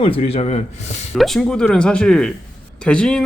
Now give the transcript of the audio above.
드리자면 이 친구들은 사실 대진.